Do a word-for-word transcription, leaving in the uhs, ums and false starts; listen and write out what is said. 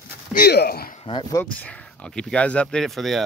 Yeah. All right, folks. I'll keep you guys updated for the uh,